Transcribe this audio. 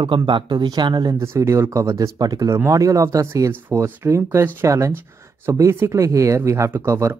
Welcome back to the channel. In this video, we'll cover this particular module of the Salesforce DreamQuest Challenge. So basically here we have to cover